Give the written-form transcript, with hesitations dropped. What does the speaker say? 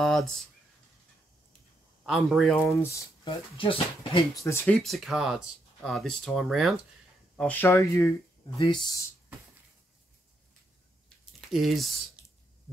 Cards, Umbreons, but just heaps. There's heaps of cards this time round. I'll show you. This is